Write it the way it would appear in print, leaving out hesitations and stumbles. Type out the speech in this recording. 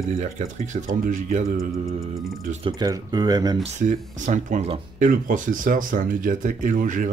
DDR4X et 32 Go de stockage eMMC 5.1. Et le processeur, c'est un MediaTek Helio G.